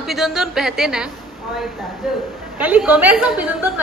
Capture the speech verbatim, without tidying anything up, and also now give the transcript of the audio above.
Pidundun pehte na. Kali komen song pidundun.